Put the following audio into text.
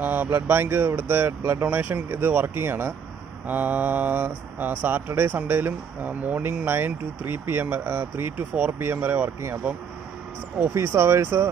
Blood bank ഇവിടുത്തെ blood donation ഇത് working ആണ്. Saturday സൺഡേയിലും morning 9 to 3 PM, 3 to 4 PM വരെ വർക്കിംഗ്. അപ്പം ഓഫീസ് അവേഴ്സ്.